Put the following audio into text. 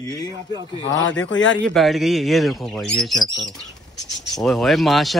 ये यहाँ पे आके यार। हाँ देखो यार ये बैठ गई है, ये देखो भाई, ये चेक करो। ओए होए माशा।